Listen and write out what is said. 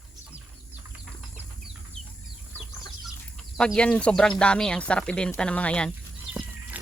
Pag yan sobrang dami, ang sarap ibenta ng mga yan.